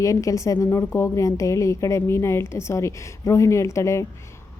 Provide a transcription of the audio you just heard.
ಏನು ಕೆಲಸ ಇದೆ ನೋಡ್ಕೊ ಹೋಗ್ರಿ ಅಂತ ಹೇಳಿ ಈ ಕಡೆ ಮೀನಾ ರೋಹಿಣಿ ಹೇಳ್ತಾಳೆ.